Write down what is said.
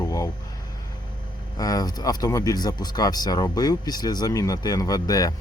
Автомобіль запускався, робив. Після заміни ТНВД.